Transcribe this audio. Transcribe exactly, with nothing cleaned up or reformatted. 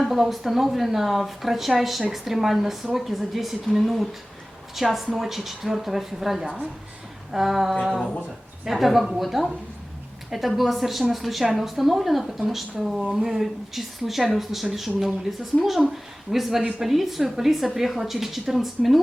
Была установлена в кратчайшие экстремальные сроки за десять минут в час ночи четвертого февраля э, Этого года? Этого года. Это было совершенно случайно установлено, потому что мы чисто случайно услышали шум на улице с мужем, вызвали полицию, полиция приехала через четырнадцать минут.